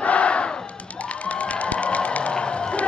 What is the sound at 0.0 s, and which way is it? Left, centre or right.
Battle cry, left.